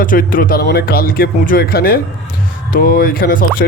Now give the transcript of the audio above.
চৈত্র, তার মানে কালকে পুজো এখানে। তো এখানে সব।